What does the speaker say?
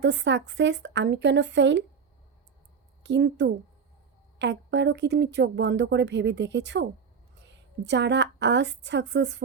তো সাকসেস, আমি কেন ফেল? কিন্তু একবারও কি তুমি চোখ বন্ধ করে ভেবে দেখেছো, যারা আজ সাকসেসফুল?